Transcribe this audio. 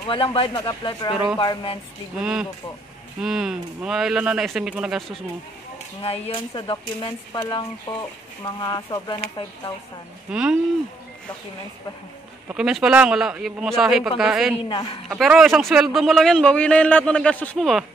Walang bayad mag-apply pero ang requirements, libo-libo po. Mga ilan na na-estimate mo na gastos mo? Ngayon sa documents pa lang po, mga sobra na 5,000. Documents pa. Documents pa lang, wala yung pamasahe, Wala pa yung pagkain. panggasolina. Ah, pero isang sweldo mo lang yan, bawi na yan lahat ng nagastos mo ba?